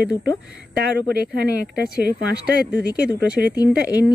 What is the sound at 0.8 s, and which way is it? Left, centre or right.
Speech, right.